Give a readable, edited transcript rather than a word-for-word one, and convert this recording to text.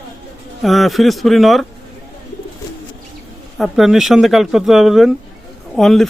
ফিরোজপুরি নর, আপনার নিঃসন্দেহে কালেক্ট করতে পারবেন অনলি।